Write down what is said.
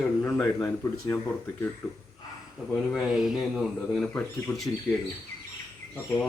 ചെള്ളുണ്ടായിരുന്നു, അതിനെ പിടിച്ച് ഞാൻ പുറത്തേക്ക് ഇട്ടു. അപ്പോൾ അതിന് വേദനയായിരുന്നുകൊണ്ട് അതങ്ങനെ പറ്റി പിടിച്ചിരിക്കുകയായിരുന്നു. അപ്പോൾ.